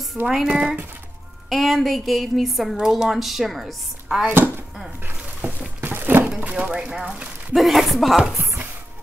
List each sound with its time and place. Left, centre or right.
0.2 s speech: centre
1.5 s speech: centre
5.4 s a sound: right
6.4 s speech: centre
7.5 s speech: centre